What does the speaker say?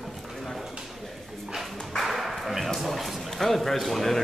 I mean, that's all she's I only priced one.